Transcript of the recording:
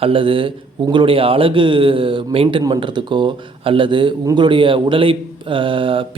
அல்லது உங்களுடைய அழகு மெயின்டைன் பண்ணுறதுக்கோ அல்லது உங்களுடைய உடலை.